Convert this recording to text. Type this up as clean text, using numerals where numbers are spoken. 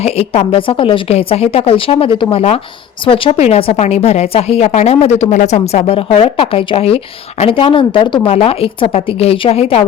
एक तांब्याचा कलश घ्यायचा आहे. त्या कलशामध्ये तुम्हाला स्वच्छ पिण्याचं पाणी भरायचं आहे. या पाण्यामध्ये तुम्हाला चमचाभर हळद टाकायची आहे आणि त्यानंतर तुम्हाला एक चपाती घ्यायची आहे. त्यावर